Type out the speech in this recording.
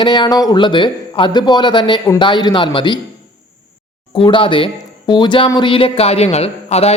എങ്ങനെയാണോ ഉള്ളത് അതുപോലെ തന്നെ ഉണ്ടായിരുന്നാൽ മതി. കൂടാതെ പൂജാമുറിയിലെ കാര്യങ്ങൾ, അതായത്